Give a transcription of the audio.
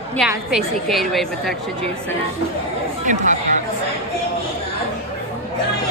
Yeah, it's basically Gatorade with extra juice in it. And Pop Rocks.